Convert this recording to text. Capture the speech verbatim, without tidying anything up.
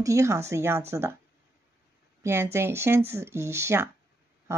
第一行是一样织的，编针先织一下。好。